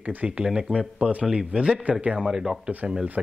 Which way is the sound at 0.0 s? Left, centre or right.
Right.